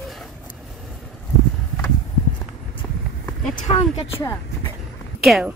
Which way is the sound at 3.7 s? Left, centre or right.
Centre.